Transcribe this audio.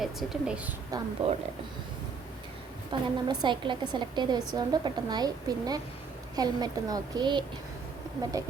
വെച്ചിട്ടുണ്ട് ഇഷ്ടം പോലെ. അപ്പം അങ്ങനെ നമ്മൾ സൈക്കിളൊക്കെ സെലക്ട് ചെയ്ത് വെച്ചതുകൊണ്ട് പെട്ടെന്നായി. പിന്നെ ഹെൽമെറ്റ് നോക്കി, ഹെൽമെറ്റൊക്കെ.